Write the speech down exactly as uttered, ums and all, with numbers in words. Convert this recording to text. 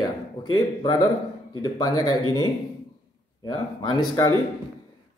Oke, brother, di depannya kayak gini. Ya, manis sekali.